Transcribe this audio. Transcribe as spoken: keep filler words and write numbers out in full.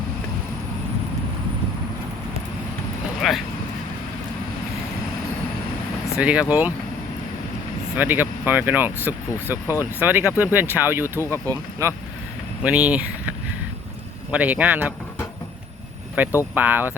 สวัสดีครับผม สวัสดีครับพ่อแม่พี่น้องสุขผู้สุขคนสวัสดีครับเพื่อนเพื่อนๆชาว YouTube ครับผมเนาะ มื้อนี้ ว่าได้เห็นงานครับ ไปตกปลาว่า